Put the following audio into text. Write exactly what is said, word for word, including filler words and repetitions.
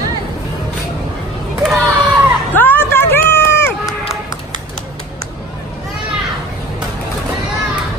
Go Taguig!